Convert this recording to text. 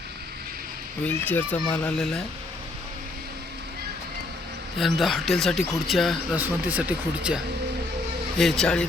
व्हीलचेअरचा माल आलेला आहे. त्यानंतर हॉटेलसाठी खुर्च्या, रसवंतीसाठी खुर्च्या, हे 40.